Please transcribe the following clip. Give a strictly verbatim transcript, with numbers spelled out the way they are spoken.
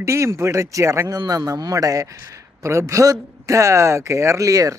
കൊടിയും പിടിച്ചിറങ്ങുന്ന നമ്മുടെ പ്രബുദ്ധ കേരളീയർ.